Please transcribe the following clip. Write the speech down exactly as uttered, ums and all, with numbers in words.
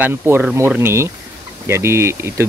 Pur murni. Jadi itu.